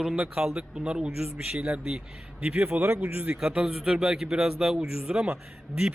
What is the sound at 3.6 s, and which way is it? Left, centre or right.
A man's voice, centre.